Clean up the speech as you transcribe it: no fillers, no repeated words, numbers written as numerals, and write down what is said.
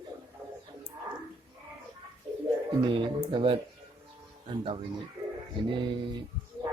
Ini sahabat, mantap ini. Ini.